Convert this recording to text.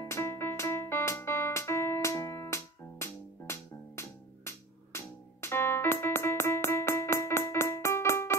(no speech)